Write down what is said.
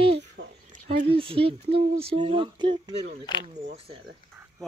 Har du sett noe så vakkert? Veronica må se det.